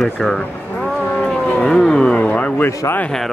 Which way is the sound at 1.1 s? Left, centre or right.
Left.